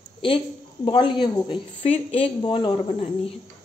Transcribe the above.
एक बॉल ये हो गई, फिर एक बॉल और बनानी है।